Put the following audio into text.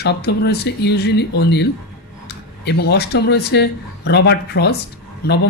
সপ্তম রয়েছে Eugene O'Neill এবং অষ্টম রয়েছে রবার্ট ফ্রস্ট, নবম।